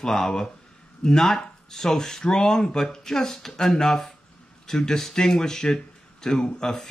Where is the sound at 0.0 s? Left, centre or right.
Centre.